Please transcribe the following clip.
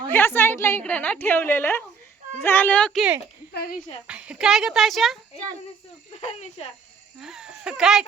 ह्या साईडला इकडे ना ठेवलेलं झालं. ओके, काय ग ताशा, काय?